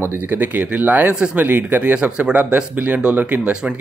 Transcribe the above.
मोदी जी के। देखिए रिलायंस इसमें लीड कर रही है, सबसे बड़ा 10 बिलियन डॉलर की इन्वेस्टमेंट।